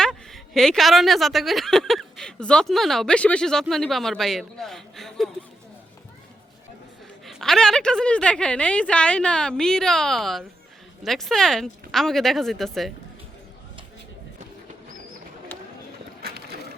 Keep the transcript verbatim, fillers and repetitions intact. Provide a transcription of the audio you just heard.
এই কারণে যাতে করে যত্ন নাও, বেশি বেশি যত্ন নিবা আমার ভাইয়ের। আরে আরেকটা জিনিস দেখেন, এই যে আয়না, মিরর, দেখছেন? আমাকে দেখা যাইতেছে।